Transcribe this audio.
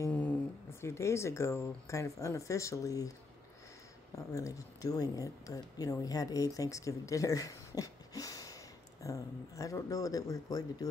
A few days ago, kind of unofficially, not really doing it, but, you know, we had a Thanksgiving dinner. I don't know that we're going to do